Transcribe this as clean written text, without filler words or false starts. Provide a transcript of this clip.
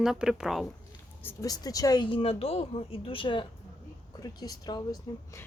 На приправу. Вистачає її надовго і дуже круті страви з ним.